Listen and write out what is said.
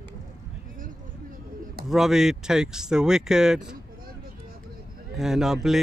Ravi takes the wicket, and I believe.